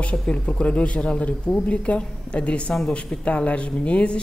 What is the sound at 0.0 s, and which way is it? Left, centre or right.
Speech, left.